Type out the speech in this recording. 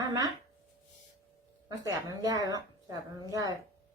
มา มาแซ่บนำยายเนาะ แซ่บนำยาย